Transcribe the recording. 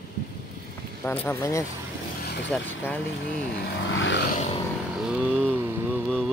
Tanamannya besar sekali.